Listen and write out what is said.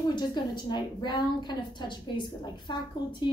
We're just going to tonight round, kind of touch base with like faculty.